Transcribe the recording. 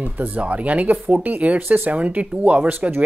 इंतजार, यानी कि 48 से 72 आवर्स का जो है।